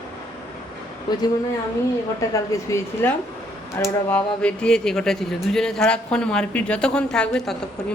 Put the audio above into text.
বলছি মনে হয় আমি এ ঘরটা কালকে শুয়েছিলাম, আর ওরা বাবা বেটি এসে ঘরটা ছিল। দুজনে সারাক্ষণ মারপিট, যতক্ষণ থাকবে ততক্ষণই।